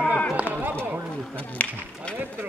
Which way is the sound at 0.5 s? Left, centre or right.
Right.